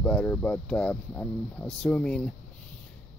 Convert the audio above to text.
Better, but I'm assuming.